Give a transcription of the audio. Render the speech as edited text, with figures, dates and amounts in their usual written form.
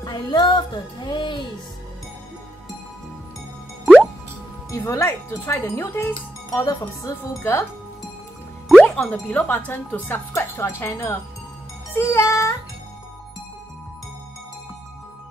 I love the taste. If you like to try the new taste, order from Shifu Ge. Click on the below button to subscribe to our channel. See ya!